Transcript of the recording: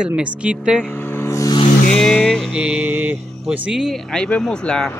El mezquite que, pues sí, ahí vemos la